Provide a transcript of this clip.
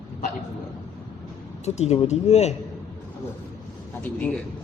4000 lah. Tu 33 eh. Apa? Ha, 33.